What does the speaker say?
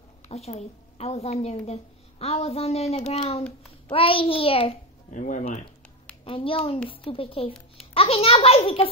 I'll show you. I was under the ground right here. And where am I? And you're in the stupid cave. Okay, now guys, we can.